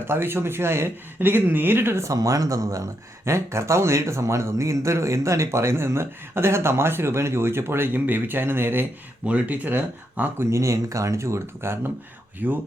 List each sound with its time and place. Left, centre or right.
0.1 s speech: right
2.1 s speech: right
9.2 s speech: centre
10.4 s speech: right
12.4 s speech: right